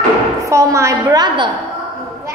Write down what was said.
For my brother.